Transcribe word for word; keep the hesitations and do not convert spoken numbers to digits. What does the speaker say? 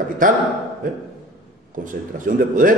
Capital, ¿eh? Concentración de poder.